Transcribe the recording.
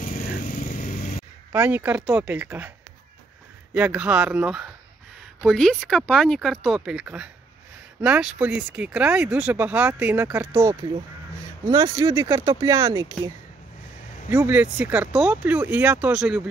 Пані картопелька. Як гарно. Поліська пані картопелька. Наш Поліський край дуже багатий на картоплю. У нас люди картопляники. Люблять всі картоплю, і я теж люблю.